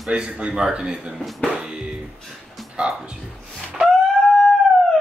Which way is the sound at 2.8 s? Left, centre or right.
Right.